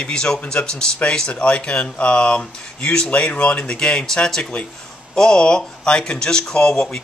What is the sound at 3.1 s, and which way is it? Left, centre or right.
Speech, left.